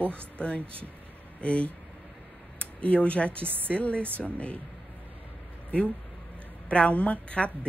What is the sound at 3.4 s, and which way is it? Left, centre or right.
Speech, right.